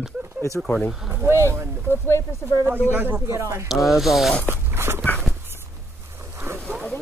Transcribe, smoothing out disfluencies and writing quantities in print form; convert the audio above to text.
It's recording. Wait, let's wait for Suburban Delinquent to get on. That's all.